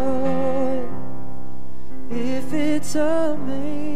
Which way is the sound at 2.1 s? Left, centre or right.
Centre.